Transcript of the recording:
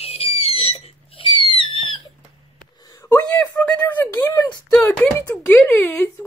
Oh yeah, I forgot there's a game unstuck. I need to get it. It's